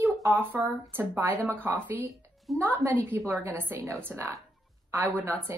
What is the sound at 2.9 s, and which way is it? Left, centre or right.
A woman's voice, right.